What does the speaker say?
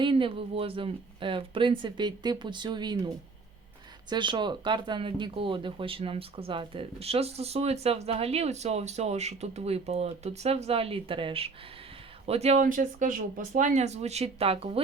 Не вивозимо, в принципі, типу цю війну. Це що карта на дні колоди хоче нам сказати. Що стосується взагалі цього всього, що тут випало, то це взагалі треш. От я вам зараз скажу, послання звучить так. Ви